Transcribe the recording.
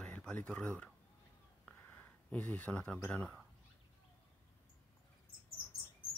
El palito re duro. Y sí, son las tramperas nuevas.